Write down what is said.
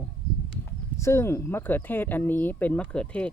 ซึ่งมะเขือเทศอันนี้เป็นมะเขือเทศ